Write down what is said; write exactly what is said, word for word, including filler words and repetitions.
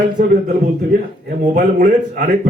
मोबाईलच्या बद्दल बोलतो मी. या मोबाईलमुळेच अनेक.